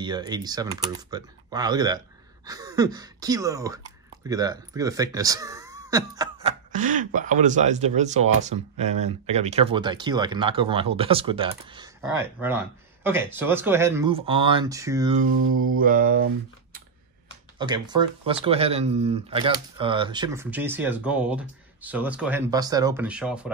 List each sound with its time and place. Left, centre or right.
0.0 s speech: centre
15.3 s mantra: right
15.8 s mantra: centre
17.6 s speech: centre